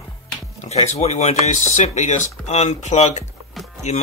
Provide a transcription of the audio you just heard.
Okay, so what you want to do is simply just unplug your